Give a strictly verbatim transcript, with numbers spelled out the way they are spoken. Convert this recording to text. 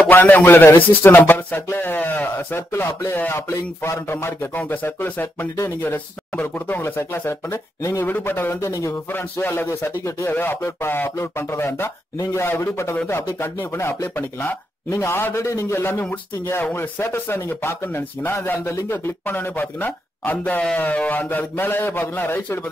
போனோடனே உங்களோட register number, circle circle apply applying ஃபார்ன்ற மாதிரி கேட்கும். உங்க சர்க்கிள் செலக்ட் பண்ணிட்டு நீங்க ரெஜிஸ்டர் நம்பர் கொடுத்து உங்களை சர்க்கிளை செலக்ட் பண்ணி நீங்க விடுபட்டது வந்து நீங்க ரெஃபரன்ஸ் அல்லது சர்டிபிகேட் ஏதாவது அப்லோட் அப்லோட் பண்றதா இருந்தா நீங்க விடுபட்டதை வந்து அப்படியே கண்டினியூ பண்ணி அப்ளை பண்ணிக்கலாம். நீங்க ஆல்ரெடி நீங்க எல்லாமே முடிச்சிட்டீங்க, உங்களோட ஸ்டேட்டஸை நீங்க பாக்கணும்னு நினைச்சீங்கன்னா அந்த அந்த லிங்கை கிளிக் பண்ணோடனே பாத்தீங்கன்னா அந்த அந்த அதுக்கு மேலேயே பாத்தீங்கன்னா ரைட் சைடு.